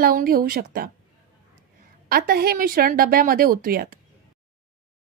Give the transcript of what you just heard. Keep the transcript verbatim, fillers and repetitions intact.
लावून घेऊ शकता. आता हे मिश्रण डब्यामध्ये ओतूयात.